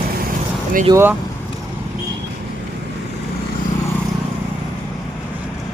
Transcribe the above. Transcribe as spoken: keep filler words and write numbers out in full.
તમે જુઓ.